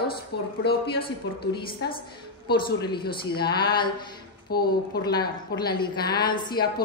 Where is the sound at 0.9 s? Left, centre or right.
Centre.